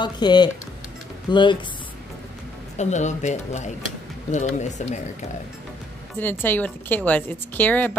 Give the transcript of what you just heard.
Kit looks a little bit like Little Miss America. I didn't tell you what the kit was. It's Kira.